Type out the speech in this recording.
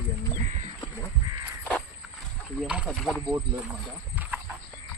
ఇవన్నీ ఇవేమో పెద్ద పెద్ద బోట్లు అనమాట.